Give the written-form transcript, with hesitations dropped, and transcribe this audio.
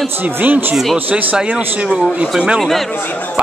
220? Sim. Vocês saíram em primeiro lugar?